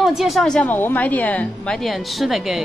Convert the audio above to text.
帮我介绍一下嘛，我买点吃的给。